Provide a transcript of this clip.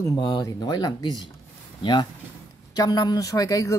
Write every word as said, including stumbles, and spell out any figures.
Mờ thì nói làm cái gì nhá. Trăm năm soi cái gương.